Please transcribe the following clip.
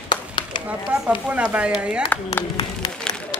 Mapapa mpona bayaya.